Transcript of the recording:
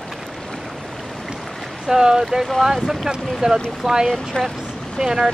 So there's some companies that'll do fly-in trips to Antarctica.